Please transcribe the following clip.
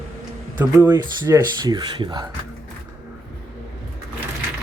To było ich 30 już chyba.